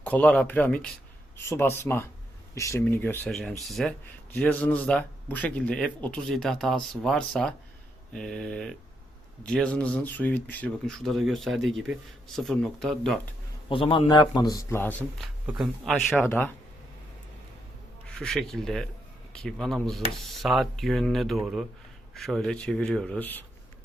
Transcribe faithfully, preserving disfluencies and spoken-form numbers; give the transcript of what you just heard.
Kolara Pyramix su basma işlemini göstereceğim size. Cihazınızda bu şekilde F otuz yedi hatası varsa e, cihazınızın suyu bitmiştir. Bakın şurada da gösterdiği gibi sıfır nokta dört. O zaman ne yapmanız lazım? Bakın aşağıda şu şekilde ki vanamızı saat yönüne doğru şöyle çeviriyoruz.